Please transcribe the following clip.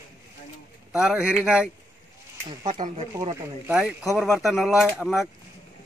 তাৰ হেৰি নাই, তাই খবৰ বাৰ্তা নলয় আমাক।